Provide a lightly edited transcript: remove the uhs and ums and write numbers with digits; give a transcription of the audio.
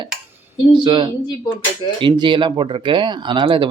இஞ்சி போட்டிருக்கு. இஞ்சியெல்லாம் போட்டிருக்கு. அதனால் இதை.